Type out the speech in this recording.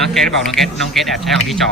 น้องเกดบอกน้องเกดแอบใช้ของพี่จอ